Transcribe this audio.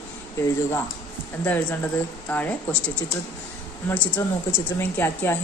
എഴുതുക. എന്താ എഴുതേണ്ടത്? താഴെ ക്വസ്റ്റ്യൻ. ചിത്രം, നമ്മൾ ചിത്രം നോക്ക്. ചിത്രമേ ക്യാ ക്യാ.